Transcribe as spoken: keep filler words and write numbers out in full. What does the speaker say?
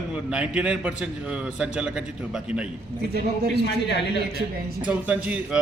Ninety nine percent संचालकांची थकबाकी नाही. ती जबाबदारी निश्चित झालेली एकशे ब्याऐंशी. संस्थांची.